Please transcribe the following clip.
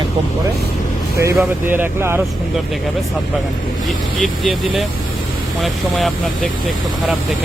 কম পড়ে। তো এইভাবে দিয়ে রাখলে আরও সুন্দর দেখাবে ছাদ বাগানটি। ইট দিয়ে দিলে অনেক সময় আপনার দেখতে একটু খারাপ দেখা।